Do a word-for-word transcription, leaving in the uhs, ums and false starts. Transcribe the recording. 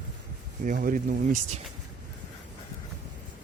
В його рідному місті.